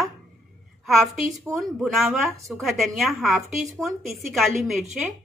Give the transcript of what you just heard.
Half tea spoon, भुना हुआ सूखा धनिया हाफ टी स्पून, पीसी काली मिर्चें।